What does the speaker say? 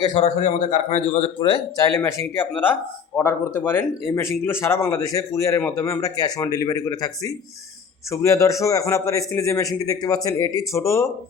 সরাসরি আমাদের কারখানায় যোগাযোগ করে চাইলে মেশিনটি আপনারা অর্ডার করতে পারেন। এই মেশিনগুলো সারা বাংলাদেশে কুরিয়ারের মাধ্যমে আমরা cash on delivery করে থাকছি। সুপ্রিয় দর্শক, এখন আপনারা স্ক্রিনে যে মেশিনটি দেখতে পাচ্ছেন এটি ছোট।